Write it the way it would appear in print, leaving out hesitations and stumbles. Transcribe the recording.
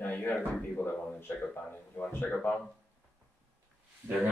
Now you had a few people that wanted to check up on you. You want to check up on them? They're